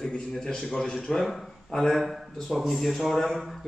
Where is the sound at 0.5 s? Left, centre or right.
Centre.